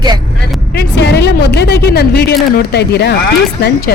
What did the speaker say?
Friends, ಯಾರೆಲ್ಲ ಮೊದಲೇದಾಗಿ ನನ್ನ ವಿಡಿಯೋನ ನೋಡ್ತಾ ಇದ್ದೀರಾ, ಪ್ಲೀಸ್ ನನ್ನ.